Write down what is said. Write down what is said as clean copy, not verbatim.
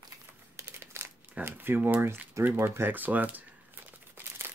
Got a few more, three more packs left.